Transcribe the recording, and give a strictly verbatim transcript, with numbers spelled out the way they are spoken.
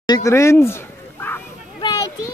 Take the reins. Ready?